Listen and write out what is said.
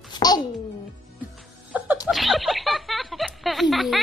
N.